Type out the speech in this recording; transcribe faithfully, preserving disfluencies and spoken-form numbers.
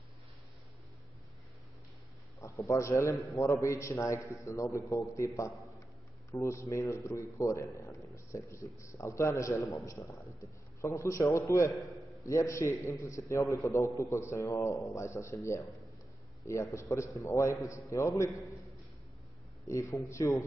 Ako baš želim, morao bi ići na eksplicitan oblik ovog tipa plus minus drugi korijen, jedan minus c kroz x. Ali to ja ne želim obično raditi. U svakom slučaju, ovo tu je ljepši implicitni oblik od ovog tu kojeg sam imao ovaj sasvim lijevo. I ako iskoristim ovaj implicitni oblik i funkciju.